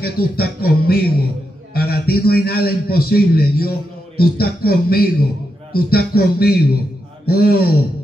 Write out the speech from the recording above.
Que tú estás conmigo. Para ti no hay nada imposible, Dios. Tú estás conmigo. Tú estás conmigo. Oh.